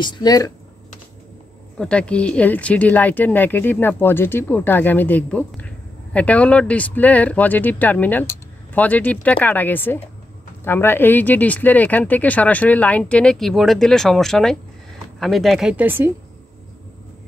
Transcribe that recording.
ডিসপ্লের ওটা কি এলসিডি লাইটের নেগেটিভ না পজিটিভ, ওটা আগে আমি দেখব। এটা হলো ডিসপ্লের পজিটিভ টার্মিনাল, পজিটিভটা কাটা গেছে। আমরা এই যে ডিসপ্লের এখান থেকে সরাসরি লাইন টেনে কিবোর্ডে দিলে সমস্যা নাই, আমি দেখাইতেছি।